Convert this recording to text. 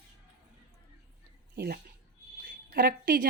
ఇలా కరెక్ట్. ఈ.